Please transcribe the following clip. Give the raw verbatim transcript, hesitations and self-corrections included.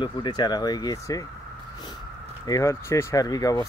ফুটে চারা হয়ে গিয়েছে। এই হচ্ছে সার্বিক অবস্থা।